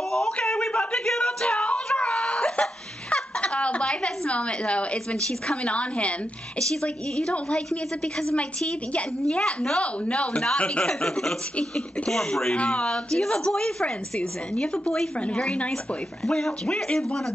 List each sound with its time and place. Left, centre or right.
0.5 s a sound: centre
1.5 s whimper: left
3.1 s a sound: left
3.8 s a woman's voice: left
6.7 s a woman's voice: centre
9.3 s a woman's voice: centre
12.5 s a woman's voice: left
16.3 s a woman's voice: centre